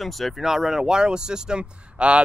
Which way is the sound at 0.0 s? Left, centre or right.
Centre.